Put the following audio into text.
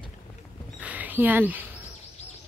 Yan.